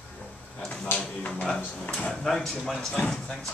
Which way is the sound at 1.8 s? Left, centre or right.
Left.